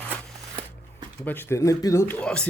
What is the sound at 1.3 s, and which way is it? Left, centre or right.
Speech, left.